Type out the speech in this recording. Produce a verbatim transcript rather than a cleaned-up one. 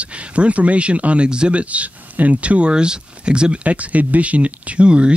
For information on exhibits and tours, exhibit, exhibition tours,